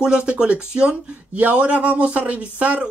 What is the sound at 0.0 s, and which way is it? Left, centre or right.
Speech, centre.